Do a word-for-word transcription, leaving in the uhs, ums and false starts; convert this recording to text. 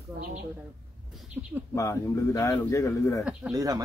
បាទខ្ញុំឮដែរលោកយាយក៏ឮដែរ ឮថា។